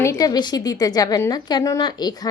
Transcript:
পানিটা বেশি দিতে যাবেন না, কেননা এখানে।